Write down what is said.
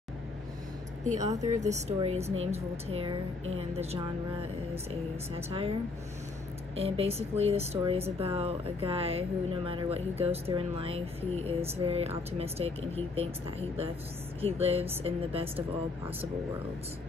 The author of this story is named Voltaire, and the genre is a satire. And basically the story is about a guy who, no matter what he goes through in life, he is very optimistic and he thinks that he lives in the best of all possible worlds.